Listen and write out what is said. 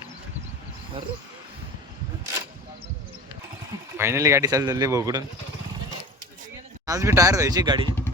Finally गाडी चालू झाली भाऊकडून. आज बी टायर व्हायची गाडीची.